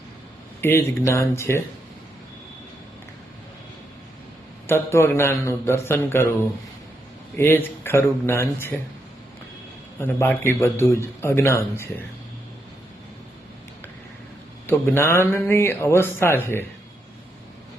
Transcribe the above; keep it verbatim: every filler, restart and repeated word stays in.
એ જ જ્ઞાન છે. તત્વજ્ઞાનનું દર્શન કરવું એ જ ખરું જ્ઞાન છે અને બાકી બધું જ અજ્ઞાન છે. તો જ્ઞાનની અવસ્થા છે.